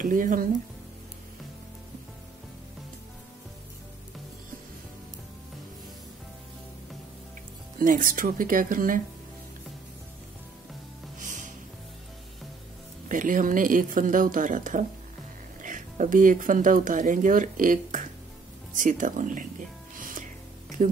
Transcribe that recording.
लिए हमने। Next row पे क्या करना है, पहले हमने एक फंदा उतारा था, अभी एक फंदा उतारेंगे और एक सीधा बुन लेंगे। क्यों?